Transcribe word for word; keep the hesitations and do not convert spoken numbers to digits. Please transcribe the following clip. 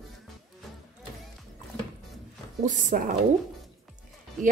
O sal. E